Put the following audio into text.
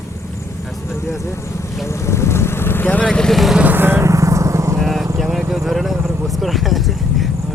আছে। ক্যামেরা কিন্তু ধরবে না, কারণ ক্যামেরা কেউ ধরে না, ওখানে বস করা আছে।